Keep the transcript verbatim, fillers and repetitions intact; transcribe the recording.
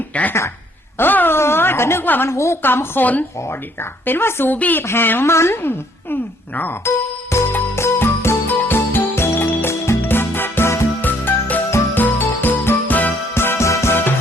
แต่ เออก็นึกว่ามันหูกำคน คอดีกะ เป็นว่าสูบีบหางมัน เนาะ